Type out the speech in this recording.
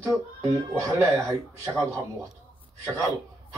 Waxaan leeyahay shaqadu ha muuqato, shaqadu.